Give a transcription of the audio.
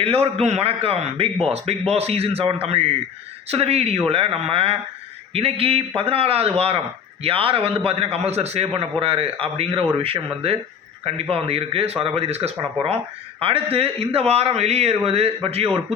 எல்லோருக்கும் வணக்கம். Bigg Boss season 7 Tamil. So இந்த வீடியோவில் நம்ம இன்னைக்கு 14வது வாரம் யாரை வந்து பார்த்தீங்கன்னா கமல் சார் சேவ் பண்ண போகிறாரு அப்படிங்கிற ஒரு விஷயம் வந்து கண்டிப்பாக வந்து இருக்குது. ஸோ அதை பற்றி டிஸ்கஸ் பண்ண போகிறோம். அடுத்து இந்த வாரம் வெளியேறுவது பற்றிய ஒரு